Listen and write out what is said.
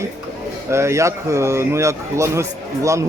Як, ну, як.